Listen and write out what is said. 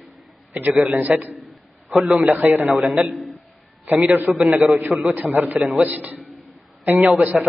እጅ እግር ልንሰጥ፣ ሁሉም ለኸይር ነው ልንል፣ ከሚደርሱብን ነገሮች ሁሉ ትምህርት ልንወስድ፣ እኛው በሰራ።